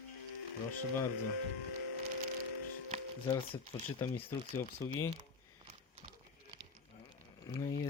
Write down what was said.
Proszę bardzo. Zaraz sobie poczytam instrukcję obsługi. No i